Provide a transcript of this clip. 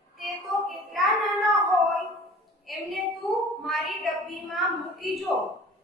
તે તો કેટલા નાના હોય, એમને તું મારી ડબ્બીમાં મૂકી જો.